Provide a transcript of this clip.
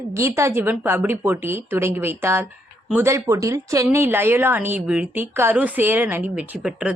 கீதா ஜீவன் கபடி போட்டியை தொடங்கி வைத்தார். முதல் போட்டியில் சென்னை லயோலா அணியை வீழ்த்தி கரூர் சேரன் அணி வெற்றி பெற்றது.